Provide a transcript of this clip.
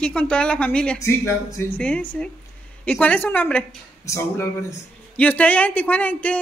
Aquí con toda la familia. Sí, claro, sí. Sí, sí. ¿Y cuál es su nombre? Saúl Álvarez. ¿Y usted allá en Tijuana en qué?